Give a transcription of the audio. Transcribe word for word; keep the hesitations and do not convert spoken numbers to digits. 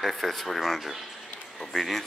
Hey Fitz, what do you want to do? Obedience?